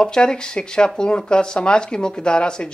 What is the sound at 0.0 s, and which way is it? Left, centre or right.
Speech, centre.